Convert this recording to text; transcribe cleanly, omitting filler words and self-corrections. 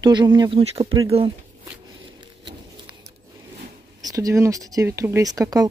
Тоже у меня внучка прыгала. 199 рублей. Скакалка.